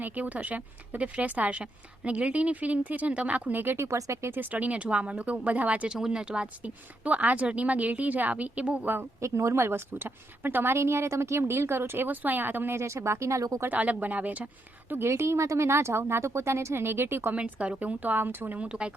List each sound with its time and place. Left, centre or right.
0.0 s a woman's voice: right
3.6 s speech: right
3.8 s speech: right
4.5 s a woman's voice: right
9.2 s a woman's voice: right
12.8 s speech: right
13.7 s a woman's voice: right
15.0 s a woman's voice: right
17.3 s a woman's voice: right
18.5 s a woman's voice: centre